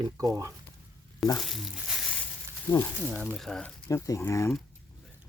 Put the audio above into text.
เป็นกอนะ งามไหมคะ ยังสีงาม